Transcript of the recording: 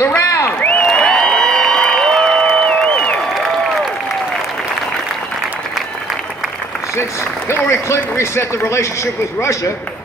Around. Since Hillary Clinton reset the relationship with Russia,